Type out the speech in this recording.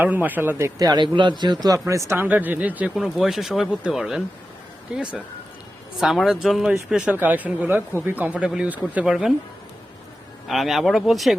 দারুণ মাশাআল্লাহ দেখতে। আর এগুলা যেহেতু আপনার স্ট্যান্ডার্ড জিনিস, যে কোনো বয়সে সবাই পরতে পারবেন, ঠিক আছে? সামারের জন্য স্পেশাল কালেকশনগুলো খুবই কমফোর্টেবল ইউজ করতে পারবেন। আর আমি আবারও বলছি।